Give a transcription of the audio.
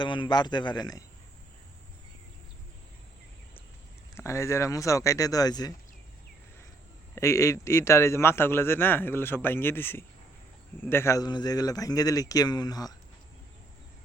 তেমন বাড়তে পারে নাই। আর এই যারা মুসাও কাইটে দেওয়া হয়েছে, এইটার এই যে মাথাগুলো যে না, এগুলো সব ভাঙ্গিয়ে দিছি দেখার জন্য যে এগুলো ভাঙ্গিয়ে দিলে কেমন হয়।